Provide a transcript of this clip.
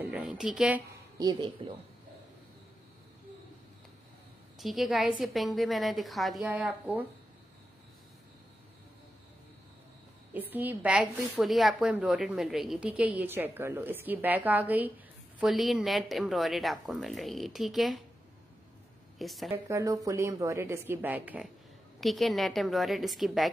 रहे हैं, ठीक है। ये देख लो, ठीक है गाइस, ये पिंक भी मैंने दिखा दिया है आपको। इसकी बैक भी फुली आपको एम्ब्रॉयडर्ड मिल रही है, ठीक है। ये चेक कर लो, इसकी बैक आ गई, fully net embroidered आपको मिल रही है, ठीक है। इस तरह कर लो, फुली एम्ब्रॉयडर्ड इसकी बैक है, ठीक है, नेट एम्ब्रॉयडर्ड इसकी बैक।